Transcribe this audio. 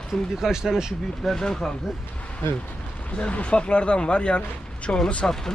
Birkaç tane şu büyüklerden kaldı. Evet. Biraz ufaklardan var. Yani çoğunu sattım.